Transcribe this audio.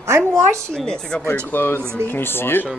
I'm washing this. Take off all your clothes and Can you see it?